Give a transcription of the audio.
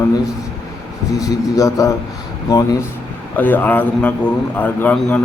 গণেশ, শ্রী সিদ্ধিদাতা গণেশ আরাধনা করুন। আর গান।